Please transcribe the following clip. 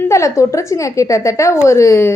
தொட்டுருச்சுங்க. கிட்டத்தட்ட ஒரு